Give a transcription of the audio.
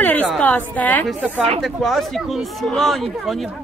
Le risposte. Questa parte qua si consuma ogni.